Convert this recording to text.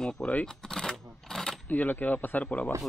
Como por ahí. Y es la que va a pasar por abajo.